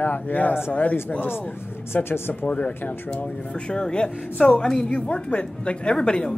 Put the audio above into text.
Yeah. So Eddie's been just such a supporter of Cantrell, you know. For sure, yeah. So, I mean, you've worked with, like, everybody knows.